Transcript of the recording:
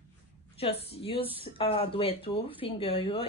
Just use dwèt ou, finger yo.